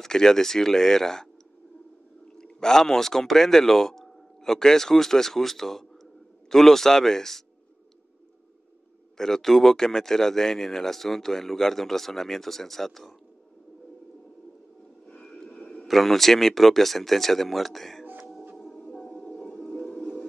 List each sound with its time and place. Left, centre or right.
0.0 s speech: centre
2.3 s speech: centre
9.1 s speech: centre
15.2 s a sound: centre
15.5 s a sound: left
15.9 s speech: centre
19.1 s music: centre